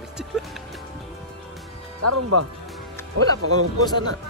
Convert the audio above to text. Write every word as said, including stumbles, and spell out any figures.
Karon ba? Wala pa ko post ana.